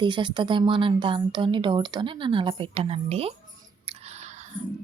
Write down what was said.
తీసేస్తుందేమో అని దాంతో డౌట్తోనే నేను అలా పెట్టానండి.